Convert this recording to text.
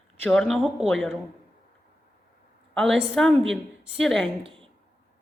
Чорного кольору. Але сам він сіренький.